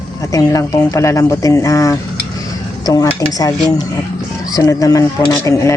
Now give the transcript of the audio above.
Atin lang pong palalambutin itong ating saging. At sunod naman po natin.